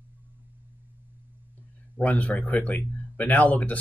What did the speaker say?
Runs very quickly. But now look at the